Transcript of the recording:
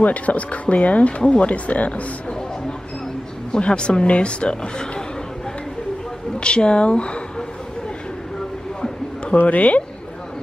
Worked if that was clear. Oh, what is this? We have some new stuff. Gel. Pudding.